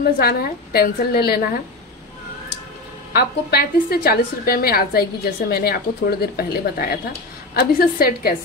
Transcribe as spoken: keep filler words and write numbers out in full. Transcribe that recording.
में जाना है, टेंसिल ले लेना है। आपको पैंतीस से चालीस रुपए में आ जाएगी, जैसे मैंने आपको थोड़ी देर पहले बताया था। अब इसे सेट कैसे।